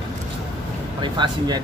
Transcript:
Privasinya.